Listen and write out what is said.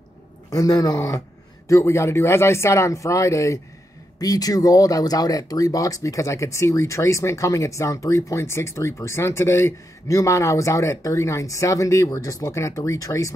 And then do what we got to do. As I said on Friday, B2Gold, I was out at $3 because I could see retracement coming. It's down 3.63% today. Newmont, I was out at 39.70. We're just looking at the retracement.